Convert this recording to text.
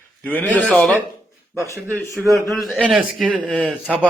Düveni de sağlam. Bak şimdi şu gördüğünüz en eski sabah.